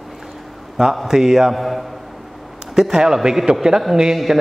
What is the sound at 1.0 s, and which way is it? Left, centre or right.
Speech, centre.